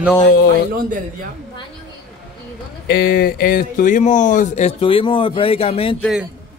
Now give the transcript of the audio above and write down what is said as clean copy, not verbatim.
No. Bailón del diablo. Estuvimos prácticamente.